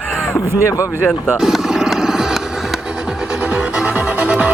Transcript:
W niebo wzięta.